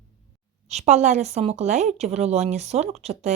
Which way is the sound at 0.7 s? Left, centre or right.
Right.